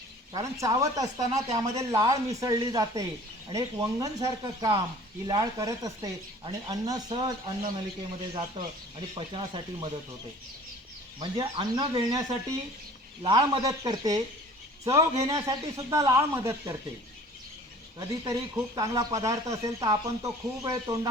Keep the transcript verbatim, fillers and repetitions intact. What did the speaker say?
कारण चावत असताना त्यामध्ये लाळ मिसळली जाते आणि एक वंगणसारखं काम ही लाळ करत असते आणि अन्न सहज अन्ननलिकेमध्ये जातं आणि पचनासाठी मदत होते. म्हणजे अन्न गिळण्यासाठी लाळ मदत करते, चव घेण्यासाठी सुद्धा लाळ मदत करते. कधीतरी खूप चांगला पदार्थ असेल तर आपण तो खूप वेळ तोंडा.